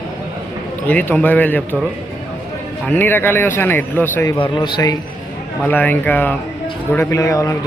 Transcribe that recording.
ఇది 90,000 చెప్తారు. అన్ని రకాలుగా వస్తాయి అన్న. ఎడ్లు వస్తాయి, బర్రెలు వస్తాయి, మళ్ళీ ఇంకా దూడ పిల్లలు కావాలంటే.